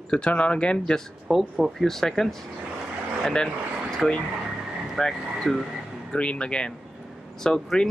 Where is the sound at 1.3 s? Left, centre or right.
Centre.